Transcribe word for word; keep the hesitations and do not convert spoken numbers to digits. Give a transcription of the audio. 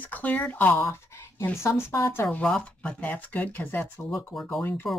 It's cleared off, and some spots are rough, but that's good 'cause that's the look we're going for.